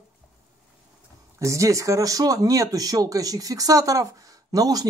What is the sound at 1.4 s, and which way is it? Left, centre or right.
Speech, right.